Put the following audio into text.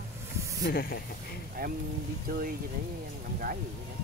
Em đi chơi gì đấy, em làm gái gì đấy.